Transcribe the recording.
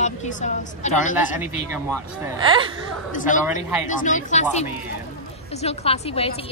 Barbecue sauce. Don't let any vegan watch this. They'll already hate on me for what I'm eating. There's no classy way to eat.